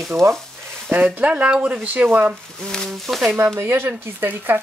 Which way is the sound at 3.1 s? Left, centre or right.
Centre.